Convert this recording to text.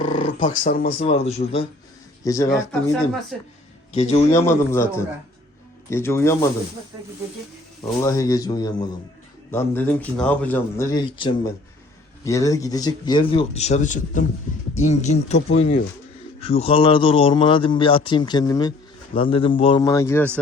Yarpak sarması vardı şurada. Gece kalktım yedim. Sarması. Gece uyuyamadım zaten. Sonra. Gece uyuyamadım. Ekmek de gidecek. Vallahi gece uyuyamadım. Lan dedim ki ne yapacağım? Nereye gideceğim ben? Bir yere gidecek bir yer de yok. Dışarı çıktım. İncin top oynuyor. Şu yukarılara doğru ormana dedim bir atayım kendimi. Lan dedim bu ormana girersem.